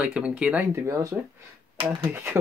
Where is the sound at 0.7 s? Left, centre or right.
Right.